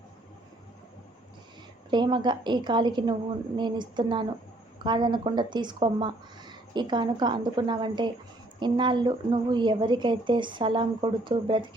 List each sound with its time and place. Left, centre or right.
1.9 s speech: centre